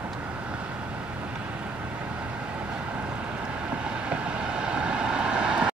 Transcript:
(no speech)